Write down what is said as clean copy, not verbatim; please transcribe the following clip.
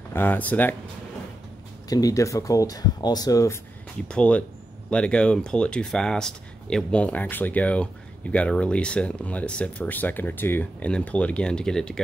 So that can be difficult. Also, if you pull it, let it go and pull it too fast, it won't actually go. You've got to release it and let it sit for a second or two and then pull it again to get it to go.